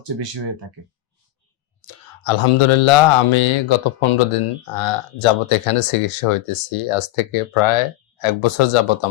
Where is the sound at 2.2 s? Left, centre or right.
Left.